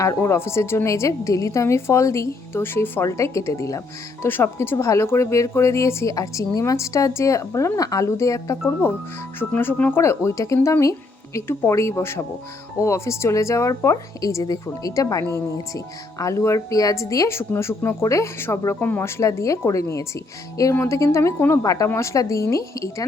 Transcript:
আর ওর অফিসের জন্য এই যে ডেলি তো আমি ফল দিই, তো সেই ফলটাই কেটে দিলাম। তো সব কিছু ভালো করে বের করে দিয়েছি। আর চিংড়ি মাছটা যে বললাম না আলু দিয়ে একটা করব শুকনো শুকনো করে, ওইটা কিন্তু আমি একটু পরেই বসাবো। ও অফিস চলে যাওয়ার পর এই যে দেখুন এটা বানিয়ে নিয়েছি, আলু আর পেঁয়াজ দিয়ে শুকনো শুকনো করে সব রকম মশলা দিয়ে করে নিয়েছি। এর মধ্যে কিন্তু আমি কোনো বাটা মশলা দিইনি, এইটা।